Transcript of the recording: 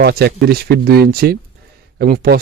আছে 31 ফিট 2 ইঞ্চি এবং।